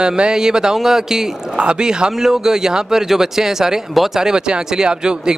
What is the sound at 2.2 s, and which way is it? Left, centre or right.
A man's voice, centre.